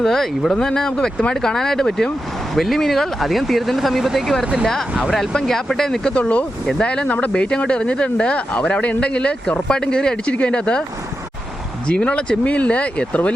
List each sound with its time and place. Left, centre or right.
0.0 s speech: centre
11.9 s speech: centre